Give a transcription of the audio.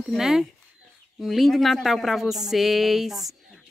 Né? Um lindo Natal para vocês.